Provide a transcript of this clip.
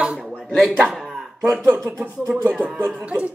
Leka.